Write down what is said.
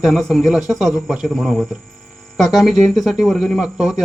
त्यांना समजेल अशा साजूक भाषेत म्हणावं तर, काका, आम्ही जयंतीसाठी वर्गणी मागतो आहोत.